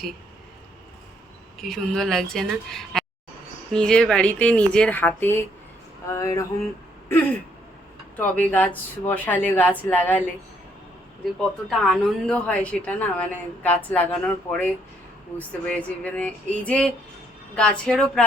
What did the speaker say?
কি সুন্দর লাগছে না? নিজের বাড়িতে নিজের হাতে এরকম টবে গাছ বসালে, গাছ লাগালে যে কতটা আনন্দ হয় সেটা না মানে গাছ লাগানোর পরে বুঝতে পেরেছি। মানে এই যে গাছেরও।